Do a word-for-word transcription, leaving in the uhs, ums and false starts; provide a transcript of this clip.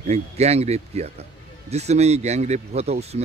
Gang rape किया था। जिस समय ये गैंग रेप हुआ था उस समय।